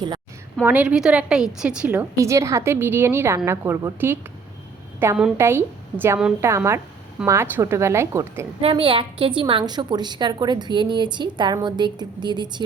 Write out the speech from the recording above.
মনের ভিতর একটা ইচ্ছে ছিল নিজের হাতে বিরিয়ানি রান্না করব, ঠিক তেমনটাই যেমনটা আমার মা ছোটোবেলায় করতেন। আমি 1 কেজি মাংস পরিষ্কার করে ধুয়ে নিয়েছি। তার মধ্যে একটু দিয়ে দিচ্ছি।